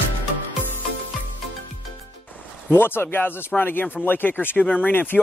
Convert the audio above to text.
What's up, guys? It's Brian again from Lake Hickory Scuba Marina. If you